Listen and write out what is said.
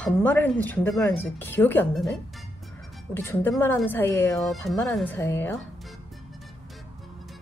반말을 했는지 존댓말 했는지 기억이 안 나네? 우리 존댓말 하는 사이예요? 반말하는 사이예요?